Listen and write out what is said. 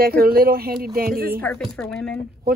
Decker little handy dandy. This is perfect for women.